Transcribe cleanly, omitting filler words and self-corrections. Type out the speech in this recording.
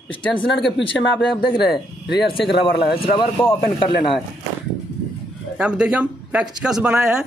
इस टेंशनर के पीछे में आप यहाँ देख रहे हैं रियर से एक रबर लगा है, इस रबर को ओपन कर लेना है। यहाँ पे देखिए हम पेचकस बनाए हैं।